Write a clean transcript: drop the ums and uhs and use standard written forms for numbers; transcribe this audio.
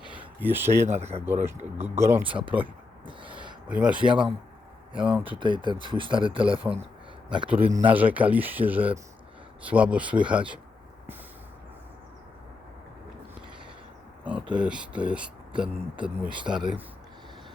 I jeszcze jedna taka gorąca prośba, ponieważ ja mam tutaj ten swój stary telefon, na który narzekaliście, że słabo słychać. No to jest ten mój stary.